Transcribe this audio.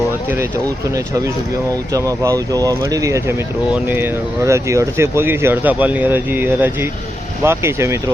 અત્યારે 1426 રૂપિયામાં ઊંચામાં ભાવ જોવા મળી રહ્યા છે મિત્રો, અને હરાજી અડધે પગી છે, અડધા પાલની હરાજી બાકી છે મિત્રો.